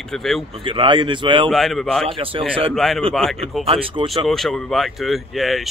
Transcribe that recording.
Prevail. We've got Ryan as well. Ryan will be back. Yeah, Ryan will be back, and hopefully and Scotia will be back too. Yeah,